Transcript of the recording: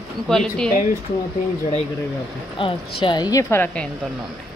Quality है। आते हैं, जड़ाई करे हुए आते हैं। अच्छा, ये फ़र्क है इन दोनों में।